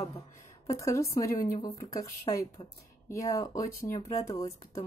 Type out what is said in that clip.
Подхожу, смотрю, у него в руках шайба. Я очень обрадовалась, потому